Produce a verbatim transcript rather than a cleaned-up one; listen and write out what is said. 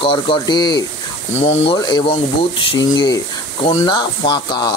কর্কটে, মঙ্গল এবং বুধ সিংহে, কন্যা ফাঁকা।